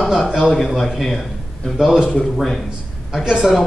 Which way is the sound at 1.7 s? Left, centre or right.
Centre.